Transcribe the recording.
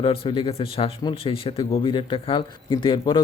চলে গেছে শ্বাসমূল, সেই সাথে গভীর একটা খাল। কিন্তু এরপরেও।